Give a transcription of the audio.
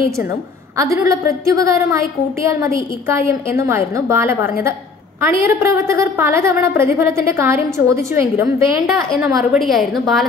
അഭിനയിച്ചെന്നും അതിനുള്ള പ്രത്യുപകാരമായി കൂട്ടിയാൽ മതി ഇക്കാര്യം എന്നുമായിരുന്നു ബാല പറഞ്ഞത്. അണിയറ പ്രവർത്തകർ പലതവണ പ്രതിഫലത്തിന്റെ കാര്യം ചോദിച്ചുവെങ്കിലും വേണ്ട എന്ന മറുപടിയായിരുന്നു ബാല.